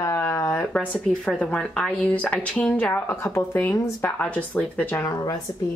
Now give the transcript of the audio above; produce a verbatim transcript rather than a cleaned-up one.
The recipe for the one I use, I change out a couple things, but I'll just leave the general recipe.